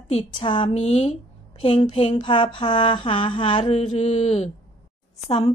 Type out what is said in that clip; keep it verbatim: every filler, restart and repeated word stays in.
ติจฉามิ เพ็งเพ็งพาพาหาหาฤาฤา สัม